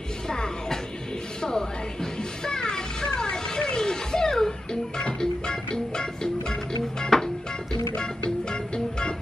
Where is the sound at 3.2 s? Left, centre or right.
Left.